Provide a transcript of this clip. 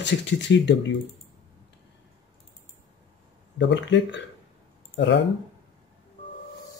63W. Double click, run.